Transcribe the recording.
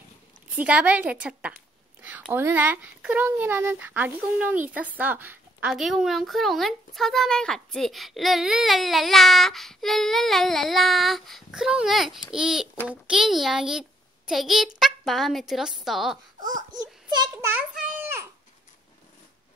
지갑을 되찾다. 어느 날 크롱이라는 아기 공룡이 있었어. 아기 공룡 크롱은 서점에 갔지. 룰룰랄랄라 룰룰랄랄라. 크롱은 이 웃긴 이야기 책이 딱 마음에 들었어. 이 책 나 살래.